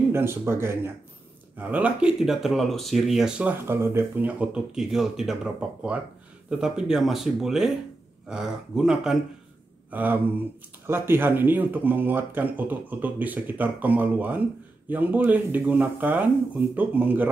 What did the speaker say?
Dan sebagainya. Nah, lelaki tidak terlalu serius lah kalau dia punya otot Kegel tidak berapa kuat, tetapi dia masih boleh gunakan latihan ini untuk menguatkan otot-otot di sekitar kemaluan yang boleh digunakan untuk menggerakkan.